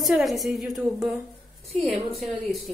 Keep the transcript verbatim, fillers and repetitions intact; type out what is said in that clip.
Emozionata che sei YouTube? Sì, emozionatissima.